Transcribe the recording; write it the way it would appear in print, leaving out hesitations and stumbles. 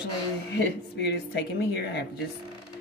Spirit is taking me here. I have to just